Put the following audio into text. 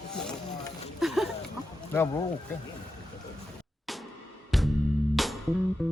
내가 물어볼게.